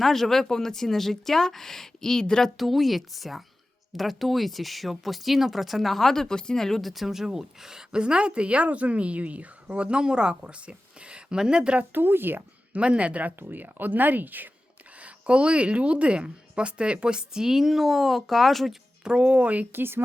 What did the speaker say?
Живе повноцінне життя і дратується, що постійно про це нагадують, постійно люди цим живуть. Ви знаєте, я розумію їх в одному ракурсі. Мене дратує одна річ. Коли люди постійно кажуть про якісь